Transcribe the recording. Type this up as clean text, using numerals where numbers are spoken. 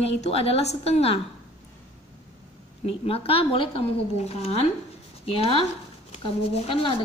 Itu adalah setengah. Nih, maka boleh kamu hubungkan ya, kamu hubungkanlah.